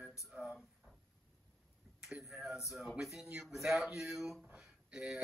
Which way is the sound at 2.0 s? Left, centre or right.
Centre.